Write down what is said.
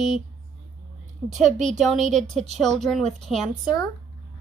To be donated to children with cancer.